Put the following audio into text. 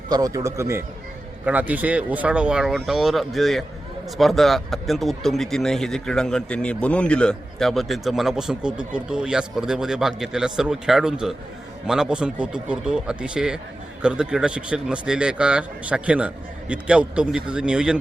करावं तेवढं कमी आहे, कारण अतिशय ओसाड वाळवंटावर जे स्पर्धा अत्यंत उत्तम रीतीने हे जे क्रीडांगण त्यांनी बनवून दिलं, त्याबद्दल त्यांचं मनापासून कौतुक करतो. या स्पर्धेमध्ये भाग घेतलेल्या सर्व खेळाडूंचं मनापासून कौतुक करतो. अतिशय खरं तर क्रीडा शिक्षक नसलेल्या एका शाखेनं इतक्या उत्तम रीतीचं नियोजन.